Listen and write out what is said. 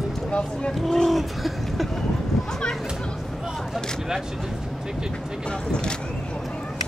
You actually just take it off the.